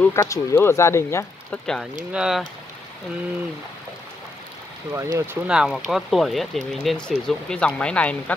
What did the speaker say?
Cắt chủ yếu ở gia đình nhá. Tất cả những gọi như chú nào mà có tuổi ấy, thì mình nên sử dụng cái dòng máy này mình cắt.